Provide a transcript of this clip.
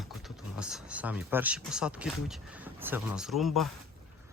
Тут у нас самі перші посадки йдуть. Це у нас румба.